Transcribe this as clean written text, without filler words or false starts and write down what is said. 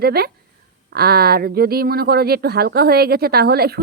দেবে। আর যদি মনে করো যে একটু হালকা হয়ে গেছে তাহলে।